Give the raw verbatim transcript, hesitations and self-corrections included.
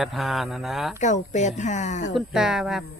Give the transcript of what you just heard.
ดห้านั่นนะ เก้าแปดห้า คุณตาว่า